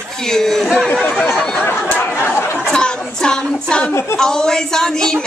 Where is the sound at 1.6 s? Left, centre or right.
Left.